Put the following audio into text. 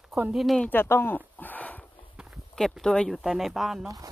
คนที่นี่จะต้อง เก็บตัวอยู่แต่ในบ้านเนาะ